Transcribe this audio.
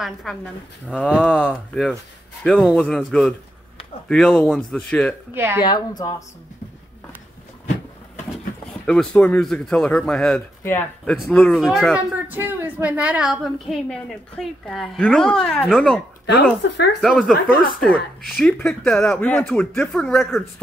From them. Ah, yeah. The other one wasn't as good. The yellow one's the shit. Yeah. Yeah, that one's awesome. It was store music until it hurt my head. Yeah. It's literally trapped. Store number 2 is when that album came in and played the hell out of it. No. That was the first one. That was the first store. She picked that out. We went to a different record store.